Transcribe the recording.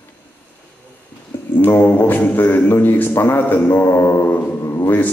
Ну, в общем-то, ну не экспонаты, но вы